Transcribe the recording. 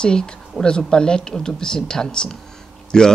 Oder so Ballett und so ein bisschen tanzen. Ja.